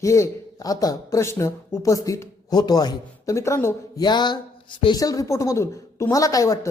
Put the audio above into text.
हे आता प्रश्न उपस्थित होतो आहे. तर मित्रांनो, या स्पेशल रिपोर्टमधून तुम्हाला काय वाटतं?